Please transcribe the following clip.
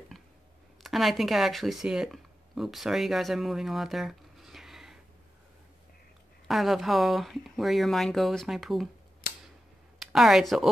And I think I actually see it. Oops, sorry you guys, I'm moving a lot there. I love how where your mind goes, my poo. All right, so